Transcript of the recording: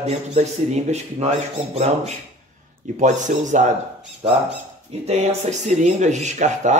Dentro das seringas que nós compramos e pode ser usado, tá? E tem essas seringas descartáveis.